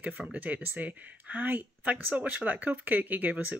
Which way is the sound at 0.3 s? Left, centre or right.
Right.